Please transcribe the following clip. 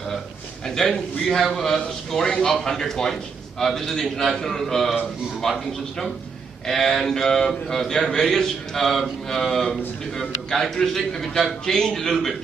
And then we have a scoring of 100 points. This is the international marking system. And there are various characteristics which have changed a little bit.